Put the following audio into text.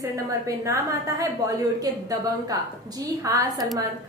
Number पे नाम आता है बॉलीवुड के दबंग का। जी हाँ, सलमान।